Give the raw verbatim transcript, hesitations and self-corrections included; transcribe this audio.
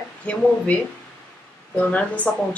Remover pelo menos essa pontinha.